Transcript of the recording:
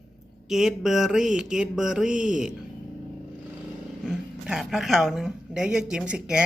เกรสเบอร์รี่ เกรสเบอร์รี่ ถาดพาข้าวหนึ่ง เดี๋ยวยายจิ๋มสิแกะ